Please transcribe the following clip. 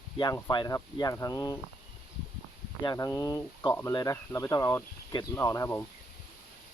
ย่างไฟนะครับ ย่างทั้งเกาะมันเลยนะ เราไม่ต้องเอาเกล็ดมันออกนะครับผม